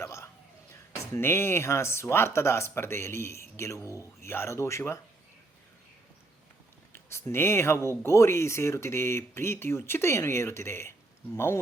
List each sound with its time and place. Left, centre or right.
0.0 s cough: left
0.9 s speech: left
6.9 s speech: left